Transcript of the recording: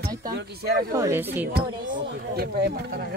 Pobrecito.